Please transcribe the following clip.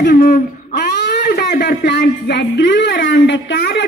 Removed all the other plants that grew around the carrot.